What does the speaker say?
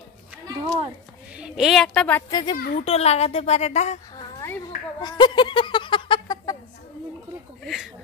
ধর, এই একটা বাচ্চা যে বুটও লাগাতে পারে না।